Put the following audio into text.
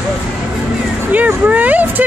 You're brave.